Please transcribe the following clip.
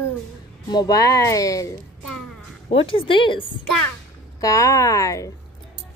Mobile. What is this? Car.